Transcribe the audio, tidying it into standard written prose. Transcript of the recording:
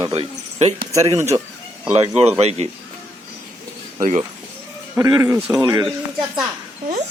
ఏయ్, సరిగ్గా నుంచో, అలా ఎక్కకూడదు పైకి. అదిగో అడుగు అడుగు సోములు గడు.